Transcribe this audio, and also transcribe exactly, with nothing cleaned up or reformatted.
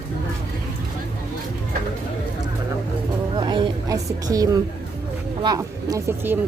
โอ้ไอไอศครีม ว่าไอศครีม.